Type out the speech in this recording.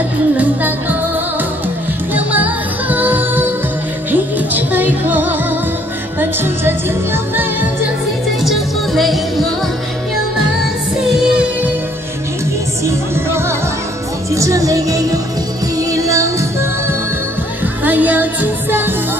定能達過。有晚風輕輕吹過，伴隨着漸有快讓將此際祝福你我。有晚星輕輕閃過，只將你嘅勇氣流過，白又千山。